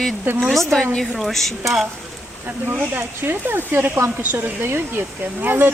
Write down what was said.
Ти молода. Пристойні гроші. Так. Молода. Чуєте оці рекламки, що роздають дітки? Ну, але